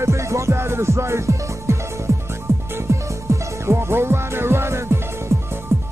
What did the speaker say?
Big one down to the stage. One for running, running.